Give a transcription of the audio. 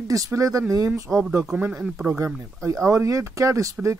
Display the names of document and program name. और ये क्या डिस्प्ले